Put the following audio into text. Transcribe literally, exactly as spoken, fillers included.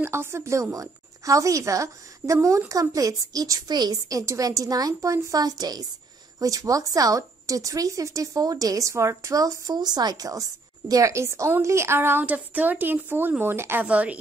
Of a blue moon. However, the moon completes each phase in twenty-nine point five days, which works out to three hundred fifty-four days for twelve full cycles. There is only around of thirteen full moon ever.